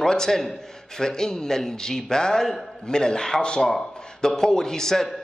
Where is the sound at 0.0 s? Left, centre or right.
Centre.